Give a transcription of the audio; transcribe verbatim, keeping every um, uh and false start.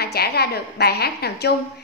Chả ra được bài hát nào chung.